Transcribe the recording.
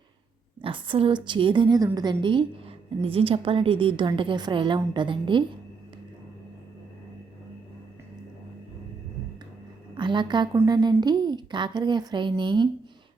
అస్సలు చేదు అనేది ఉండదండి. నిజం చెప్పాలంటే ఇది దొండకాయ ఫ్రైలా ఉంటుందండి. అలా కాకుండానండి కాకరకాయ ఫ్రైని.